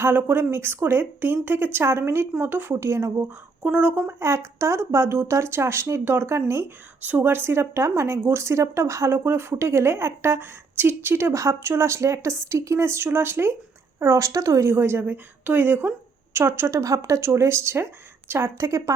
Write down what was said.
ভালো করে মিক্স করে 3 থেকে 4 মিনিট মতো ফুটিয়ে নেব। কোনো রকম এক তার বা দু তার চাশনির দরকার নেই। সুগার সিরাপটা মানে গুড় সিরাপটা ভালো করে ফুটে গেলে একটা চিটচিটে ভাব চলে আসলে, একটা স্টিকিনেস চলে আসলেই রসটা তৈরি হয়ে যাবে। তো এই দেখুন চটচটে ভাবটা চলে এসছে। 4 থেকে